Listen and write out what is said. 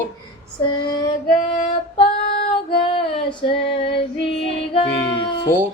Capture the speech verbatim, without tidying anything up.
ச க ப க ச ரி க. Three, four.